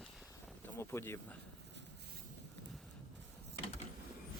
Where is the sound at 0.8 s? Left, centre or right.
Left.